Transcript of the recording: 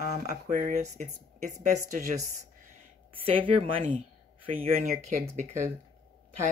Aquarius, it's best to just save your money for you and your kids, because